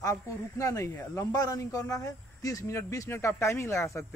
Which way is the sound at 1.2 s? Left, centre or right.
Left.